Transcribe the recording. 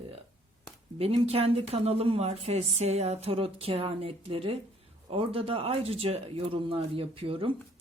Benim kendi kanalım var, FSA Tarot Kehanetleri. Orada da ayrıca yorumlar yapıyorum.